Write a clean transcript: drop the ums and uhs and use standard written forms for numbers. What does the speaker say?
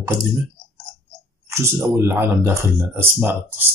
مقدمة. الجزء الأول: العالم داخلنا، الأسماء.